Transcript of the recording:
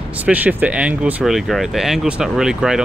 Especially if the angle's really great. The angle's not really great.